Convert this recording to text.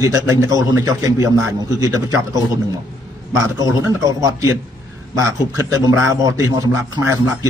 គេទៅដេញតកូលហ៊ុនឲ្យចុះចេញពីអំណាចមក គឺគេទៅបញ្ចប់តកូលហ៊ុនហ្នឹងមក។ បាទ តកូលហ៊ុនហ្នឹងតកូលក្បត់ជាតិ បាទ ខុបខិតទៅបំរើបរទេសមកសម្រាប់ខ្មែរ សម្រាប់ជាតិ។